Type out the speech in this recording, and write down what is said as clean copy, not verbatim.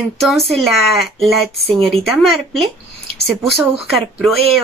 Entonces la señorita Marple se puso a buscar pruebas.